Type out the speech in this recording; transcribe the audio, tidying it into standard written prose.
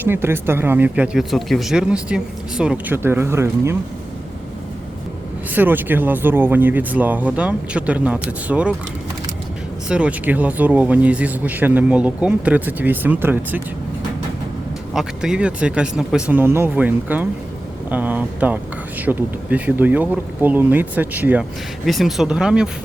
300 грамів, 5% жирності, 44 гривні. Сирочки глазуровані від Злагода 14,40. Сирочки глазуровані зі згущеним молоком 38,30. Активія, це якась написано новинка. Так, що тут? Біфідойогурт, полуниця, чия. 800 грамів.